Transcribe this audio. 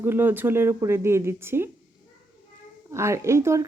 গুলো ঝোলের উপরে দিয়ে দিচ্ছি। আর এই তরকারি।